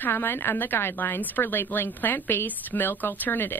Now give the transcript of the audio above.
Comment on the guidelines for labeling plant-based milk alternatives.